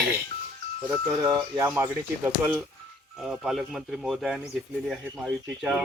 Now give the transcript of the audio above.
खरं तर या मागणीची दखल पालकमंत्री महोदयांनी घेतलेली आहे. महायुतीच्या.